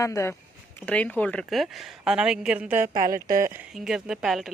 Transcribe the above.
அந்த train whole இருக்குது. அதனால் இங்கே இருந்த பேலட்டு, இங்கே இருந்த பேலட்.